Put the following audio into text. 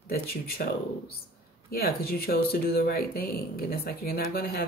that you chose. Yeah, because you chose to do the right thing. And it's like you're not going to have